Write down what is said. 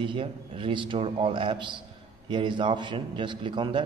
Here, restore all apps. Here is the option, just click on that.